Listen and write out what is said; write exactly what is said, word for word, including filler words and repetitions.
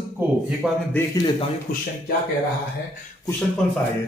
को एक बार मैं देख ही लेता हूँ ये क्वेश्चन क्या कह रहा है। क्वेश्चन कौन सा है?